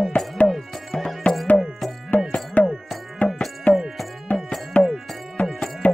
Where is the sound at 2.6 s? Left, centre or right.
Left.